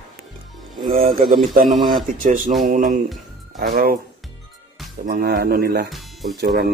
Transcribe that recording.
Mga kagamitan ng mga teachers noong unang araw sa mga ano nila, cultural.